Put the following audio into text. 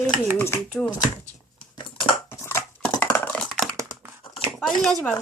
이렇게 이쪽으로 바꿨지. 빨리 하지 말고.